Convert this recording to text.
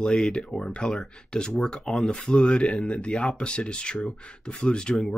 Blade or impeller does work on the fluid, and the opposite is true. The fluid is doing work.